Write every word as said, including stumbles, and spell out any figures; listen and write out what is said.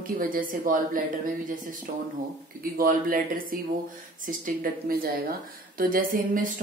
की वजह से गॉल ब्लैडर में भी जैसे स्टोन हो, क्योंकि गॉल ब्लैडर से ही वो सिस्टिक डक्ट में जाएगा, तो जैसे इनमें।